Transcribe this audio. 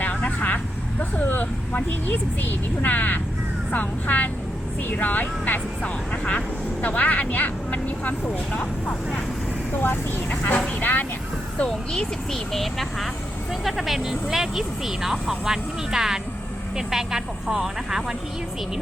แล้วนะคะ ก็คือวันที่ 24 มิถุนา2482 นะคะ แต่ว่าอันเนี้ยมันมีความสูงเนาะของเนี่ยตัวสีนะคะสีด้านเนี่ยสูง 24 เมตรนะคะ ซึ่งก็จะเป็นเลข 24 เนาะของวันที่มีการเปลี่ยนแปลงการปกครองนะคะ วันที่ 24 มิถุ